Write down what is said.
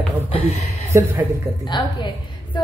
काम खुद ही self handle करती है। Okay.